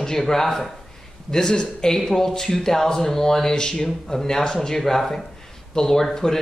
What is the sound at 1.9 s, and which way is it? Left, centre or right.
Speech, centre.